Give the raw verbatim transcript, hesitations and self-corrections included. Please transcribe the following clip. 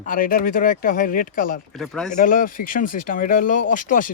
আর এটার ভিতরে একটা হয় রেড কালার। এটা প্রাইস? এটা হলো ফিকশন সিস্টেম, এটা হলো অষ্টআশি।